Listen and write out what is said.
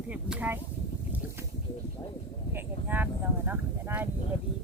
เทพกรุงไทย เวียกเฮ็ดงานพี่น้องเอ้ยเนาะแต่ได้ดีก็ดี